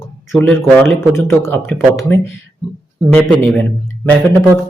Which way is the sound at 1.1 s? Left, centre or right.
Centre.